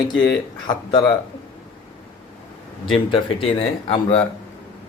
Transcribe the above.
অনেকে হাত দ্বারা ডিমটা ফেটিয়ে নেয়, আমরা।